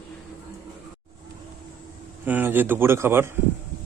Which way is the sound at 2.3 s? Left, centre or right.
Centre.